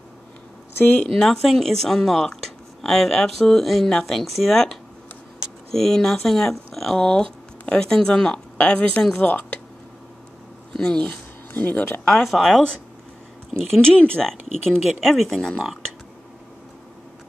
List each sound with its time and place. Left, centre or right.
0.7 s speech: left
1.0 s speech: centre; by 9.6 s left
10.8 s speech: centre
11.1 s speech: left
12.1 s speech: centre
13.6 s speech: centre
14.2 s speech: centre